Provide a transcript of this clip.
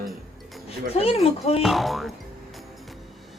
성인은 뭐 거의.